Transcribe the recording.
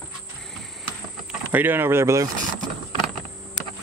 What are you doing over there, Blue?